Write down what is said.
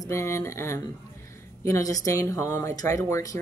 And, you know, just staying home. I try to work here.